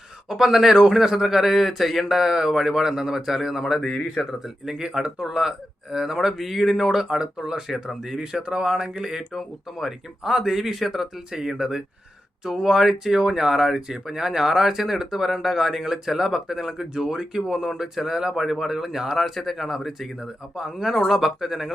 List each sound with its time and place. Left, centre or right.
0.3 s speech: centre
3.8 s speech: centre
4.7 s speech: right; by 11.1 s centre
11.3 s speech: centre